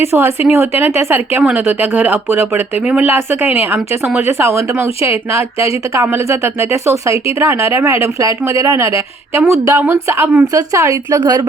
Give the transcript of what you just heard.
सुहासिनी होत्या ना, त्या सारख्या म्हणत होत्या घर अपुरं पडतं. मी म्हणलं असं काही नाही, आमच्या समोर ज्या सावंत मावशी आहेत ना, त्या जिथं कामाला जातात ना, त्या सोसायटीत राहणाऱ्या मॅडम, फ्लॅटमध्ये राहणाऱ्या, त्या मुद्दामून आमचं चाळीतलं घर.